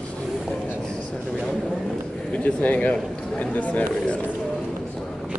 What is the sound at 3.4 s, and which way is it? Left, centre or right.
Chatter, left.